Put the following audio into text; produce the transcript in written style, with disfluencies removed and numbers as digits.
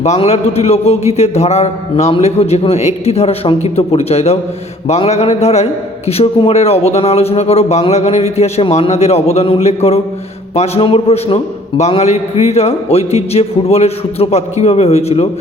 বাংলার দুটি লোকগীতের ধারার নাম লেখো, যে কোনো একটি ধারার সংক্ষিপ্ত পরিচয় দাও। বাংলা গানের ধারায় কিশোর কুমারের অবদান আলোচনা করো। বাংলা গানের ইতিহাসে মান্নাদের অবদান উল্লেখ করো। 5 নম্বর প্রশ্ন, বাঙালির ক্রীড়া ঐতিহ্যে ফুটবলের সূত্রপাত কীভাবে হয়েছিল?